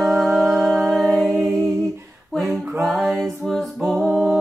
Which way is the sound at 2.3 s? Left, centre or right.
Centre.